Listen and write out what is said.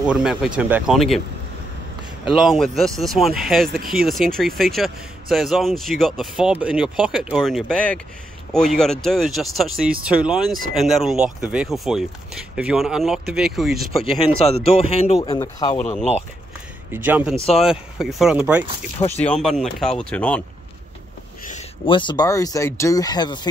Automatically turn back on again. Along with this, this one has the keyless entry feature. So as long as you got the fob in your pocket or in your bag, all you got to do is just touch these two lines and that'll lock the vehicle for you. If you want to unlock the vehicle, you just put your hand inside the door handle and the car will unlock. You jump inside, put your foot on the brake, you push the on button and the car will turn on. With Subarus, they do have a feature.